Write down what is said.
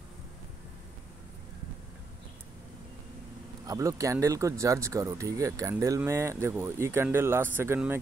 आप लोग कैंडल को जज करो, ठीक है। कैंडल में देखो, ये candle last second में।